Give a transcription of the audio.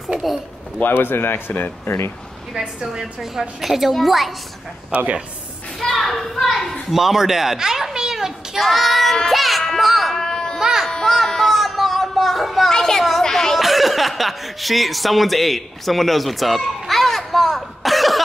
Accident. Why was it an accident, Ernie? You guys still answering questions? Because it was. Okay. Okay. Mom or dad? Iron Man would kill. Dad, Mom, Mom, Mom, Mom, Mom, Mom, Mom. I can't decide. Someone's 8. Someone knows what's up. I want Mom.